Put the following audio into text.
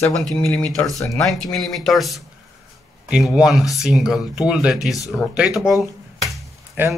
17 millimeters and 90 millimeters in one single tool that is rotatable. And